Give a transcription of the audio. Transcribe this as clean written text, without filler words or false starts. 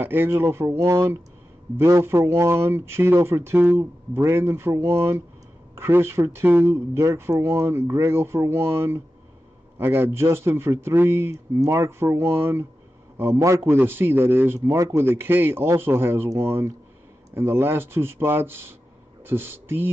Angelo for 1, Bill for 1, Cheeto for 2, Brandon for 1, Chris for 2, Dirk for 1, Grego for 1. I got Justin for 3, Mark for 1. Mark with a C, that is. Mark with a K also has 1. And the last 2 spots to Steve.